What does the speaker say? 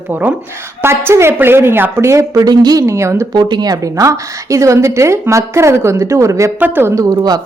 போகிறோம். பச்சை வேப்பிலையை நீங்கள் அப்படியே பிடுங்கி நீங்கள் வந்து போட்டீங்க அப்படின்னா இது வந்துட்டு மக்கிறதுக்கு வந்துட்டு ஒரு வெப்பத்தை வந்து உருவாக்கும்.